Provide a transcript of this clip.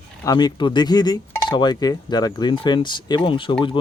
আমি একটু দেখিয়ে দিই সবাইকে, যারা গ্রিন ফ্রেন্ডস এবং সবুজ।